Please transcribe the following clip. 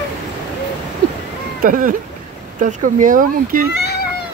¿Estás con miedo, Monkey?